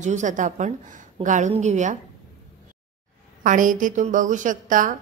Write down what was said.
Juice आता आपण गाळून घेऊया. आणि इथे तुम्ही बघू शकता.